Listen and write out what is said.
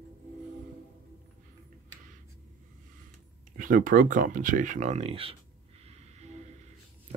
There's no probe compensation on these.